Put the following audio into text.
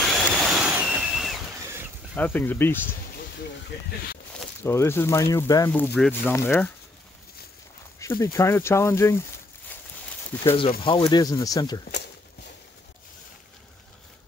That thing's a beast. So this is my new bamboo bridge down there. Should be kind of challenging because of how it is in the center.